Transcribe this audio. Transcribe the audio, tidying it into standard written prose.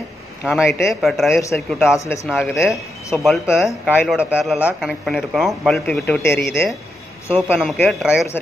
On ஆகிட்டு இப்போ driver circuit oscillation ஆகுது. ஸோ பல்பை காயிலோட பேரலாக கனெக்ட் பண்ணியிருக்கிறோம். பல்பு விட்டு விட்டு எரியுது. ஸோ இப்போ நமக்கு டிரைவர்.